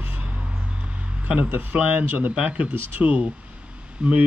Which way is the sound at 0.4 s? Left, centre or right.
Right.